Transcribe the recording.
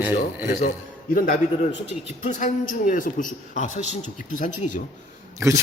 그래서 이런 나비들은 솔직히 깊은 산중에서 볼 수, 사실 저 깊은 산중이죠. 그렇죠.